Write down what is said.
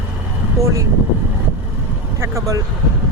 போலி டக்கபிள்.